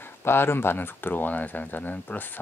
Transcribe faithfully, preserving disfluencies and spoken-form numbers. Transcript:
빠른 반응 속도를 원하는 사용자는 플러스.